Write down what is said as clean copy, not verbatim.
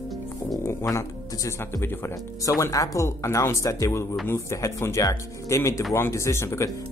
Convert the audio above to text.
We're not, this is not the video for that. So when Apple announced that they will remove the headphone jack, they made the wrong decision because